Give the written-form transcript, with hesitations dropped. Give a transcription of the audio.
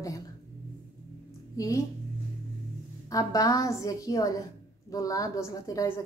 Dela. E a base aqui, olha, do lado, as laterais.